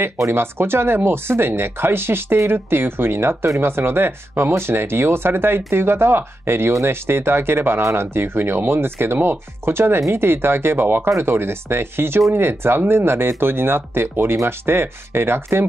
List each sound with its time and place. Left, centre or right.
0.3 s speech: right